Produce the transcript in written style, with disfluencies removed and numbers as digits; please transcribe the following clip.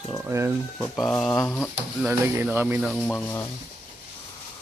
So, ayan, lalagay na kami ng mga